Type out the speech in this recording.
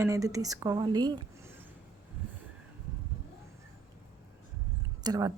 అనేది తీసుకోవాలి. తర్వాత.